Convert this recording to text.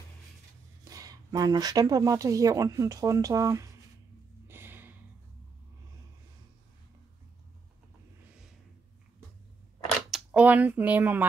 Meine Stempelmatte hier unten drunter. Und nehme